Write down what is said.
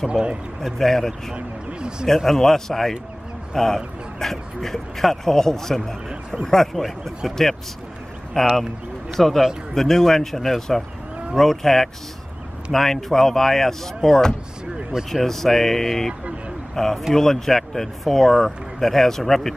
Advantage, unless I cut holes in the runway with the tips. So the new engine is a Rotax 912 IS Sport, which is a fuel-injected 4 that has a reputation.